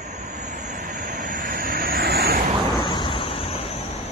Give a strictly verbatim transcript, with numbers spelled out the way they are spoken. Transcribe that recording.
(no speech)